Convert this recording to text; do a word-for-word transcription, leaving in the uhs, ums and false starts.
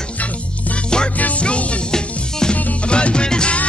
Work and school. But when I